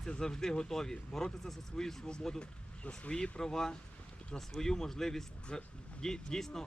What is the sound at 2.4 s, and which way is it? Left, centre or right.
Speech, left.